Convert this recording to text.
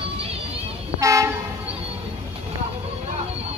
(no speech)